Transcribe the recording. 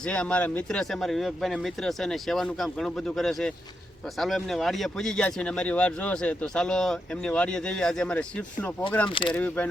જે અમારા મિત્ર છે, અમારા વિવેકભાઈના મિત્ર છે અને સેવાનું કામ ઘણું બધું કરે છે. તો ચાલો, એમને વાડીએ પૂજી ગયા છે અને અમારી વાટ જોવે છે. તો ચાલો, એમની વાડીએ જવી. આજે અમારે શિફ્ટનો પ્રોગ્રામ છે રવિભાઈનો.